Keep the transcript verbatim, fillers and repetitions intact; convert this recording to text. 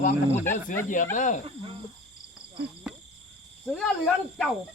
วังพูดเด้อเสือเหยียบเด้อ เสือเหลืองเจ้า